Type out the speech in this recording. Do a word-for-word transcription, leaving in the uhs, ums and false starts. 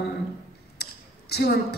To